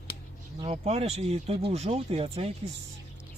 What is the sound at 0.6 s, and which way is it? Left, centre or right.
Speech, right.